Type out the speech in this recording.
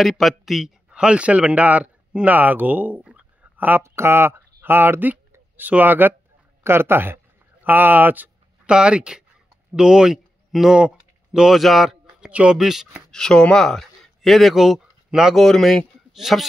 पत्ती होलसेल भंडार नागौर आपका हार्दिक स्वागत करता है। आज तारीख 2/9/2024 सोमवार। ये देखो नागौर में सबसे।